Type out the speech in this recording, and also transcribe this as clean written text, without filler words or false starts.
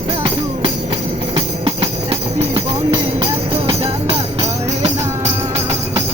এক জীবনে এত জ্বালা সয় না।